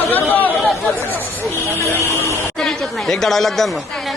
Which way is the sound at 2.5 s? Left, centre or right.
Centre.